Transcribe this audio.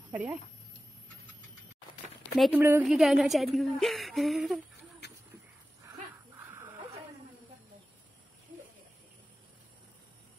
बढ़िया है। मैं तुम लोगों की कहना चाहती हूँ।